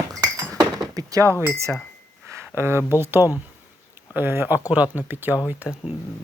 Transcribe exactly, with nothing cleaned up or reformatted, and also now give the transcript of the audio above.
Підтягується е, болтом, е, акуратно підтягуйте.